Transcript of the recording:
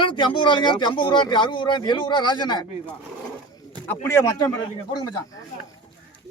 250 ரூபா, 250 ரூபா, 60 ரூபா, 70 ரூபா ராஜனே. அப்படியே மச்சான் பேர் போடுங்க மச்சான்.